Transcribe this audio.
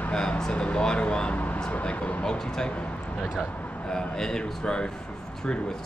So the lighter one is what they call a multi-taper. Okay. And it'll throw through to a